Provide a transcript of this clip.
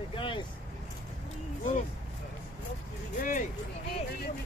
Guys, move. Hey.